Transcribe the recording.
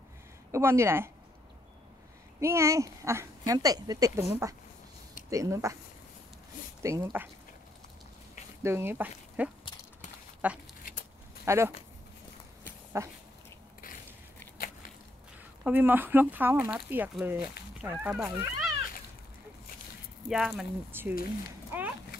ลูกบอลอยู่ไหน นี่ไง อ่ะ งั้นเตะไปเตะตรงนู้นไป เตะตรงนู้นไป เตะตรงนู้นไป เดินอย่างนี้ไปเฮ้ย ไป ไปเร็ว ไป พอพี่มารองเท้ามาเปียกเลยอะใส่ผ้าใบ หญ้ามันชื้น